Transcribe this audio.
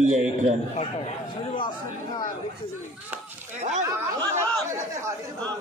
1 run.